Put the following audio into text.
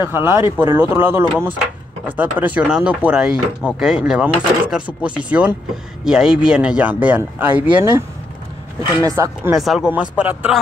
A jalar y por el otro lado lo vamos a estar presionando por ahí, ok. Le vamos a buscar su posición y ahí viene ya, vean, ahí viene. Déjenme me salgo más para atrás.